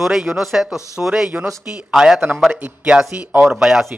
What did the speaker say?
सूरह यूनुस है तो सूरह यूनुस की आयत नंबर 81 और 82।